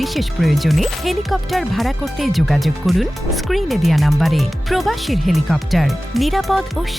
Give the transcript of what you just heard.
বিশেষ প্রয়োজনে হেলিকপ্টার ভাড়া করতে যোগাযোগ করুন স্ক্রিনে দেওয়া নাম্বারে। প্রবাসীর হেলিকপ্টার, নিরাপদ ও।